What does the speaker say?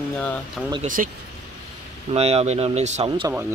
Thắng Mechanic. Hôm nay bên em lên sóng cho mọi người.